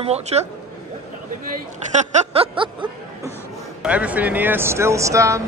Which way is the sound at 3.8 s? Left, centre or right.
Centre.